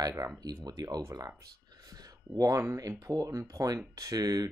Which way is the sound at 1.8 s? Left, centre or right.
Right.